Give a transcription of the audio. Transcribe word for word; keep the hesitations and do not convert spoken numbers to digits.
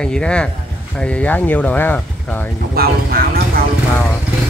Gì đó ha. Rồi giá nhiêu rồi ha. Rồi bao luôn, mạo nó bao luôn. Bao.